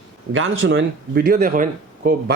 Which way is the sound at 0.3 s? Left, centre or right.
Right.